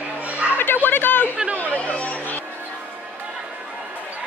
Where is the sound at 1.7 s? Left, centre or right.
Left.